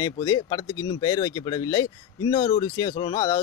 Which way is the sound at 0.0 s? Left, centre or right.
Centre.